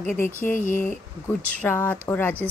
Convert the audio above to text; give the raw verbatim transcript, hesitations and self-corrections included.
आगे देखिए, ये गुजरात और राजस्थान।